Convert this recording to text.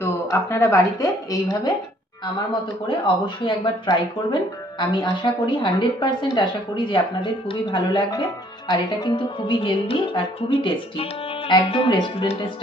তো আপনারা বাড়িতে এইভাবে আমার মতো করে অবশ্যই একবার ট্রাই করবেন। আমি আশা করি, 100% আশা করি যে আপনাদের খুবই ভালো লাগবে। আর এটা কিন্তু খুবই হেলদি আর খুবই টেস্টি, একদম রেস্টুরেন্টের।